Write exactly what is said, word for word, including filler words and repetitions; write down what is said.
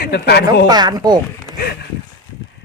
น้ำตาลหก น้ำตาลหก